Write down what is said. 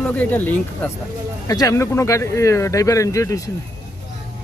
লগে এটা লিঙ্ক রাস্তা। আচ্ছা, এমনি কোনো গাড়ি ড্রাইভার ইনজিওর্ড হয়েছে?